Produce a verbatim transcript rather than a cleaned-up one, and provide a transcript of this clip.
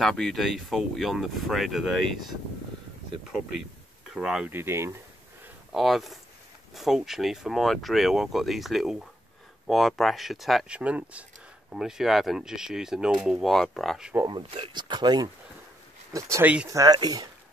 W D forty on the thread of these. They're probably corroded in. I've, fortunately for my drill, I've got these little wire brush attachments. I mean, if you haven't, just use a normal wire brush. What I'm gonna do is clean the T thirty.